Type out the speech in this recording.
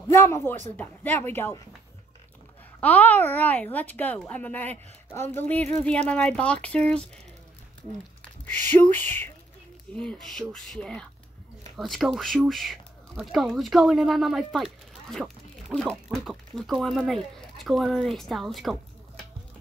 Now my voice is better. There we go. Alright, let's go, MMA. I'm the leader of the MMA boxers. Shoosh. Yeah, Shoosh, yeah. Let's go, Shoosh. Let's go in an MMA fight. Let's go, let's go, let's go, let's go MMA. Let's go MMA style. Let's go.